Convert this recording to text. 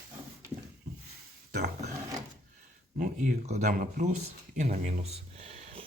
Так. Ну і кладемо на плюс і на мінус.